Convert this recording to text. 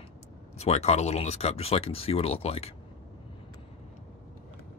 That's why I caught a little in this cup, just so I can see what it looked like.